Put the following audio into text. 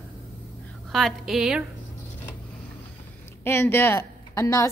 Hot air. And another.